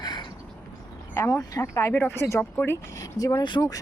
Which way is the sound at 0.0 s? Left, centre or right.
Left.